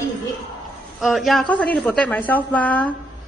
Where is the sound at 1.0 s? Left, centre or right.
Centre.